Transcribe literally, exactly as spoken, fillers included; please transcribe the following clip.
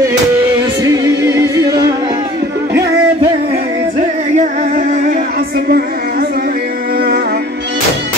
سيرة يا فايزة يا عصبايا.